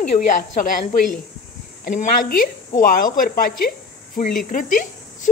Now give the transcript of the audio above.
घेवया सगळ्यान पयलीं आनी मागीर कुवाळो करपाची फुडली कृती.